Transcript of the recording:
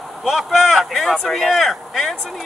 Walk back. Hands in the air. Hands in the